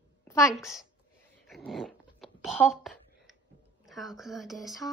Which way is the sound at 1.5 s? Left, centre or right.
Centre.